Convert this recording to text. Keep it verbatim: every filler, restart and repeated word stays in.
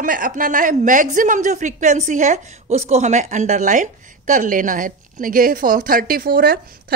हमें अपनाना है। मैक्सिमम जो फ्रीक्वेंसी है उसको हमें अंडरलाइन कर लेना है। ये थर्टी फोर है।